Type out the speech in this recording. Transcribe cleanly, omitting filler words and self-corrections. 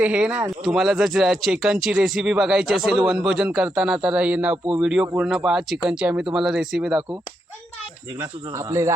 हे ना, तुम्हाला जर चिकनची रेसिपी बघायची असेल वनभोजन करताना, तर हे ना व्हिडिओ पूर्ण पहा. चिकनची आम्ही तुम्हाला रेसिपी दाखवू. आपले.